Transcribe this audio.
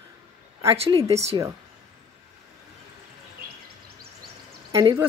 Actually, this year. And it was